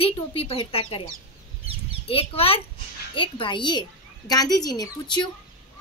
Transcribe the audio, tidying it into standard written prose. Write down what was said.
ટોપી પહેરતા કર્યા. એકવાર એક ભાઈએ ગાંધીજીને પૂછ્યું.